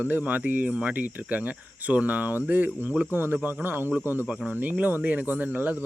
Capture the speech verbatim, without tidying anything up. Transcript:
வந்து மாற்றி மாட்டிக்கிட்டு இருக்காங்க. ஸோ நான் வந்து உங்களுக்கும் வந்து பார்க்கணும், அவங்களுக்கும் வந்து பார்க்கணும். நீங்களும் வந்து எனக்கு வந்து நல்லது.